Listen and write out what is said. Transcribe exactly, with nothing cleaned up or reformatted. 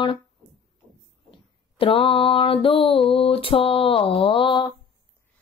ત્રણ દુ છ.